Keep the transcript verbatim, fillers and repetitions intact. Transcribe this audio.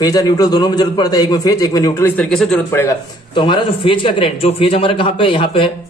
Phase और neutral दोनों में जरूरत पड़ता है, एक में फेज एक में न्यूट्रल, इस तरीके से जरूरत पड़ेगा। तो हमारा जो फेज का करंट, जो फेज हमारा कहाँ पे है, यहाँ पे है।